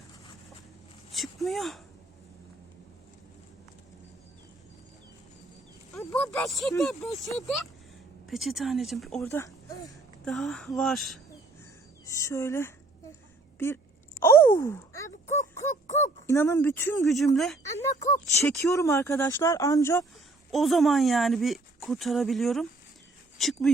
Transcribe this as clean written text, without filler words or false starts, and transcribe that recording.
Çıkmıyor. Bu beşede beşede. Peçete anneciğim, orada daha var. Şöyle bir... Oo! Abi kok kok kok. İnanın bütün gücümle Anne kok. çekiyorum arkadaşlar. Anca o zaman yani bir kurtarabiliyorum. Çıkmıyor.